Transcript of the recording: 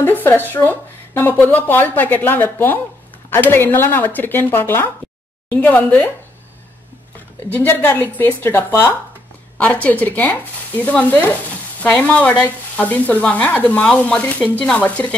வந்து fresh room. நம்ம பொதுவாக பால் பாக்கெட்லாம் வைப்போம். அதில் என்னெல்லாம் நான் வச்சிருக்கேன்னு பார்க்கலாம். இங்கே வந்து ginger garlic paste டப்பா அரைச்சி வச்சிருக்கேன். இது வந்து கைமா வடை அப்படின்னு சொல்லுவாங்க. அது மாவு மாதிரி செஞ்சு நான் வச்சிருக்கேன்.